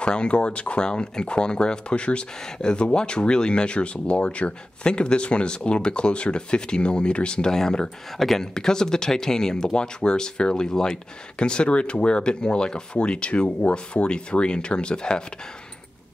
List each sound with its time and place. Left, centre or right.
0.0 s speech: left
8.2 s speech: centre; by 15.2 s left